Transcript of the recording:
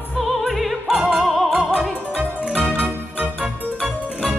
Судьбой.